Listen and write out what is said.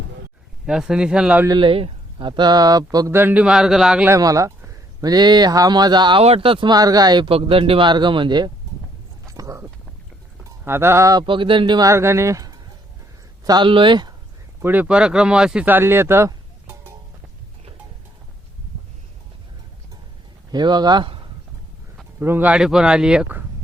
हे असं निशाण लावलेलं आहे. आता पगदंडी मार्ग लागलाय मला, म्हणजे हा माझा आवडताच मार्ग आहे पगदंडी मार्ग. म्हणजे आता पगदंडी मार्गाने चाललोय, पुढे पराक्रमवासी चालली आता. हे बघा, पुढून गाडी पण आली एक.